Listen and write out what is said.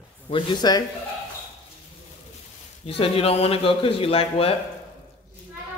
What'd you say? You said you don't want to go because you like what?